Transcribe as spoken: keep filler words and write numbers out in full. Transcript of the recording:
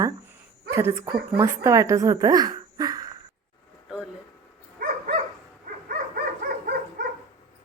खरंच खूप मस्त वाटत होतं. टोले.